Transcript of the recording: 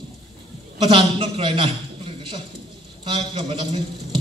Pathan North Carolina. Ha, ka madam ni.